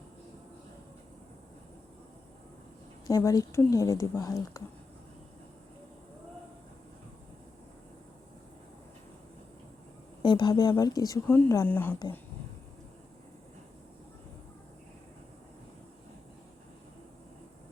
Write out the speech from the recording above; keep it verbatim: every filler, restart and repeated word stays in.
এবার একটু নেড়ে দেব হালকা। এভাবে আবার কিছুক্ষণ রান্না হবে।